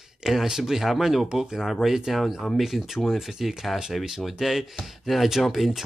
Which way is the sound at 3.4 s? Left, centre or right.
Centre.